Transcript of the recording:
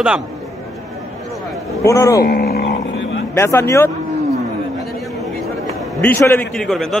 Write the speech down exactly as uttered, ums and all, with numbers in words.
দাম পনেরো, বেচার নিয়ত বিশ হলে বিক্রি করবেন।